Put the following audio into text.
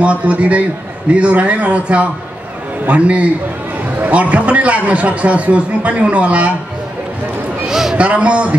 महत्त्व दिँदो रहेन रहेछ भन्ने अर्थ पनि लाग्न सक्छ, सोच्नु पनि हुनुहोला। तर म।